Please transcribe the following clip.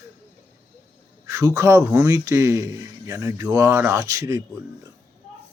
সুখা ভূমিতে যেন জোয়ার আছড়ে পড়ল।